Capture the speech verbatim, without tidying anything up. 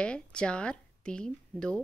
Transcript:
चार तीन दो।